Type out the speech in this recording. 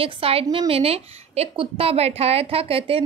एक साइड में मैंने एक कुत्ता बैठाया था, कहते हैं।